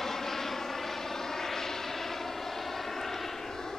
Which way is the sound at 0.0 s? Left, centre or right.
Centre.